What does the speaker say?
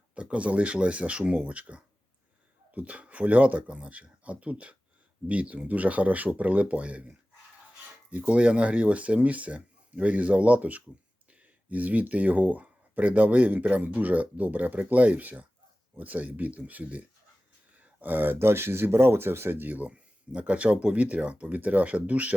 Така залишилася шумовочка. Тут фольга така, наче, а тут бітум. Дуже хорошо прилипає він. І коли я нагрів ось це місце, вирізав латочку і звідти його придавив, він прям дуже добре приклеївся, оцей бітум сюди. Далі зібрав це все діло, накачав повітря, повітря ще дужче.